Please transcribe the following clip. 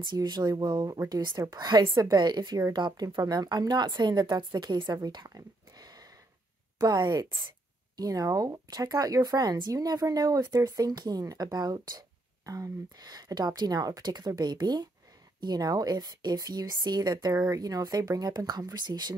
Usually will reduce their price a bit if you're adopting from them. I'm not saying that that's the case every time, but, you know, check out your friends. You never know if they're thinking about adopting out a particular baby. You know, if you see that they're, you know, if they bring up in conversation